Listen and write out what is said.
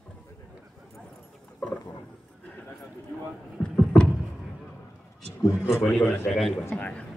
Microphone iko na shida gani bwana?